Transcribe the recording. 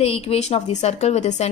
The equation of the circle with the